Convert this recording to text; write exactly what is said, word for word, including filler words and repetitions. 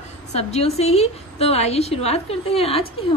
सब्जियों से ही। तो आइए शुरुआत करते हैं आज की।